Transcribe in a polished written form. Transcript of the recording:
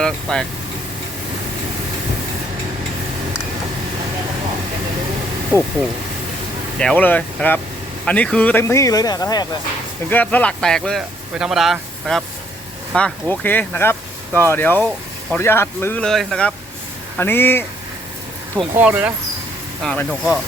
แตก โอ้โห แจ๋วเลยนะครับ อันนี้คือเต็มที่เลยเนี่ยกระแทกเลยถึงก็สลักแตกเลยไม่ธรรมดานะครับ อ่ะโอเคนะครับ ก็เดี๋ยวขออนุญาตรื้อเลยนะครับ อันนี้ ถ่วงข้อเลยนะ เป็นถ่วงข้อ